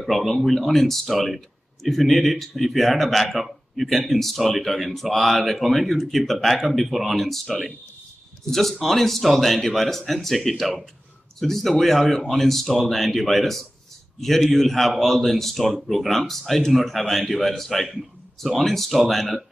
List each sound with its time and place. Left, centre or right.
0.0 s speech: centre